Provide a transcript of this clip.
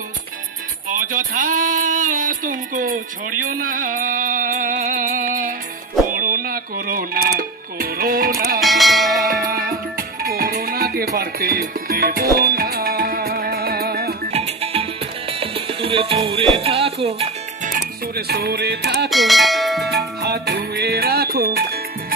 অযথা আতঙ্ক ছড়িও না। Corona corona corona, করোনাকে বাড়তে দেব না। দূরে দূরে থাকো, সরে সরে থাকো, হাত ধুয়ে রাখো।